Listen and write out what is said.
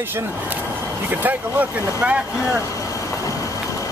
You can take a look in the back here.